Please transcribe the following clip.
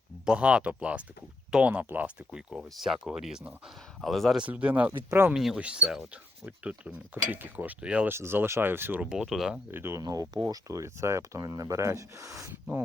Багато пластику, тона пластику якогось, всякого різного. Але зараз людина відправ мені ось це. От тут копійки коштує. Я лише залишаю всю роботу, да? Йду в нову пошту і це, а потім він не бере. Ну,